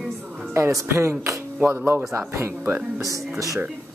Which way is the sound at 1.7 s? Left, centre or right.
Right.